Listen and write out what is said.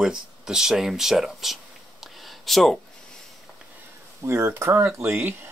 With the same setups. So, we are currently